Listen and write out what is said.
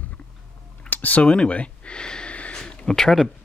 So anyway, I'll try to